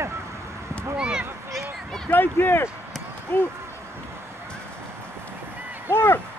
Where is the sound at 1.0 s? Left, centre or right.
Centre.